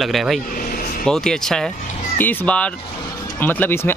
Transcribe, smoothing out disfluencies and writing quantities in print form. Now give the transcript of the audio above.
लग रहा है भाई, बहुत ही अच्छा है। इस बार मतलब इसमें।